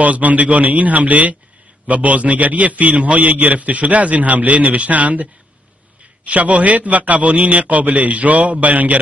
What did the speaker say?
بازماندگان این حمله و بازنگری فیلم های گرفته شده از این حمله نوشتند: شواهد و قوانین قابل اجرا بیانگر.